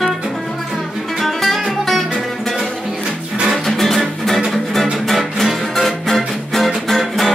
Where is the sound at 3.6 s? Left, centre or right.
Centre.